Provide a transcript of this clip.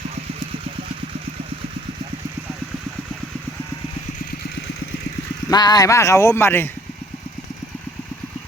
มาอ้ายมาเขาห่มบัดนี่